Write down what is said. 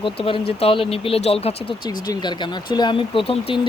করতে পারেন যে তাহলে নিপিলে জল খাচ্ছে তো চিক্স ড্রিঙ্কার কেন? অ্যাকচুয়ালি আমি প্রথম 3 দিন।